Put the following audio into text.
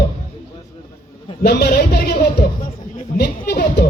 ನಮ್ಮ ರೈತರಿಗೆ ಗೊತ್ತು, ನಿಮಗೂ ಗೊತ್ತು.